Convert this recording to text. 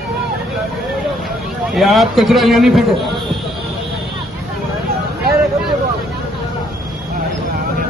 ये आप कचरा यहाँ नहीं फेंको।